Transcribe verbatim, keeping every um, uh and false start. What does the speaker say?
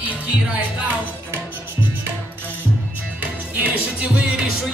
И Кира Айтау. Не решите вы, решу.